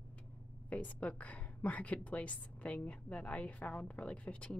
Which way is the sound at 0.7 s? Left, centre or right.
Left.